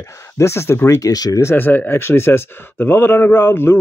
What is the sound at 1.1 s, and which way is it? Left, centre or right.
Speech, left.